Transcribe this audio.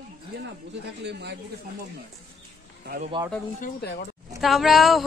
গিয়ে না বসে থাকলে মায়ের পক্ষে সম্ভব নয়। তারপর 12টা রুম ছাড়বো তো 11টা। তা আমরা।